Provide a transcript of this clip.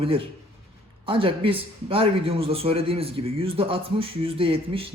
Ancak biz her videomuzda söylediğimiz gibi %60, %70.